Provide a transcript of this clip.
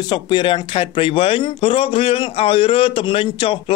ស្រុកពារាំងខេត្តព្រៃវែងរករឿងឲ្យរើទំនិញចុះ។